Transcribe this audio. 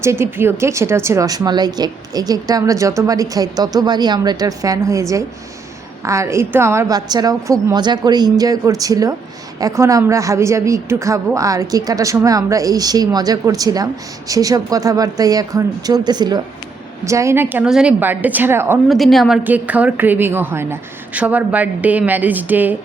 চাইতে প্রিয় কেক সেটা হচ্ছে রসমালাই কেক। এই কেকটা আমরা যতবারই খাই ততবারই আমরা এটার ফ্যান হয়ে যাই। আর এই তো আমার বাচ্চারাও খুব মজা করে এনজয় করছিল। এখন আমরা হাবিজাবি একটু খাবো, আর কেক কাটার সময় আমরা এই সেই মজা করছিলাম, সেই সব কথাবার্তাই এখন চলতেছিল। জানি না কেন জানি বার্থডে ছাড়া অন্য দিনে আমার কেক খাওয়ার ক্রেভিংও হয় না। সবার birthday, marriage day.